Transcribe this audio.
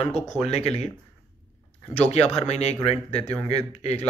को खोलने के लिए, जो कि आप हर महीने एक रेंट देते होंगे 1 लाख।